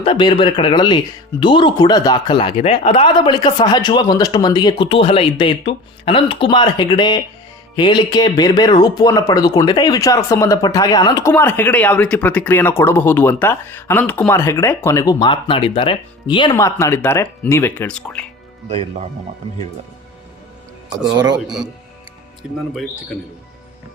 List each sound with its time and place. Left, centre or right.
0.0 s speech: centre
21.4 s speech: centre